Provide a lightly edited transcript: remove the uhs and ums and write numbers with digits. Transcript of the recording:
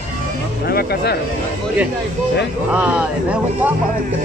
¿No se va a casar? ¿Qué? ¿Eh? Ah, de nuevo estamos, a ver qué.